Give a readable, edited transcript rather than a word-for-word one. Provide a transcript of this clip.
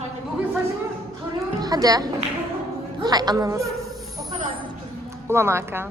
Bugün saçımı tarıyorum. Hadi. Hay ananız. O kadar kötü. Ulan Hakan.